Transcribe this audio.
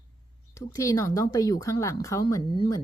ทุกทีหน่องต้องไปอยู่ข้างหลังเขาเหมือน